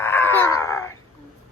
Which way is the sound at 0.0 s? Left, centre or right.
Centre.